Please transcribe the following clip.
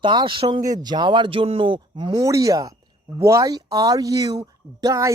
তার সঙ্গে যাওয়ার জন্য মরিয়া? Why are you dying?